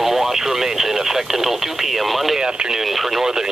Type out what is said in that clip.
Watch remains in effect until 2 p.m. Monday afternoon for northern